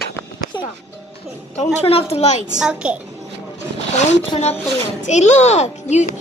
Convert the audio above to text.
Stop. Don't turn off the lights. Okay. Don't turn off the lights. Hey, look! You.